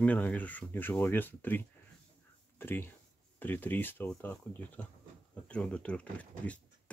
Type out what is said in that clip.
Примерно вижу, что у них живого веса 3, 3, 3 300, вот так вот где-то. От 3 до 3 300.